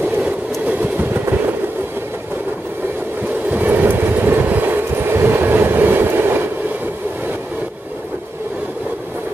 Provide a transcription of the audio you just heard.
(no speech)